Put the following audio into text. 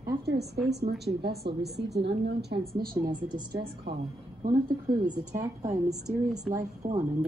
After a space merchant vessel receives an unknown transmission as a distress call, one of the crew is attacked by a mysterious life form and